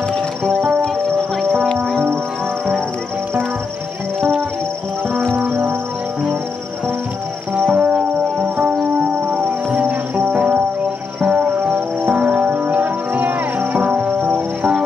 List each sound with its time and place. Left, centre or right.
4.2 s music: centre
5.3 s music: right
7.7 s music: right
8.4 s music: right
12.1 s music: right
12.4 s music: right